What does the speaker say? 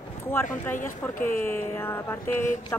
Jugar contra ellas porque aparte.